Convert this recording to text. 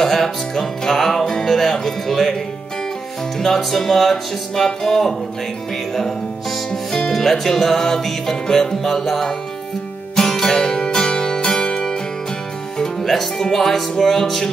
Perhaps compounded and with clay. Do not so much as my poor name rehearse, but let your love even with my life decay. Lest the wise world should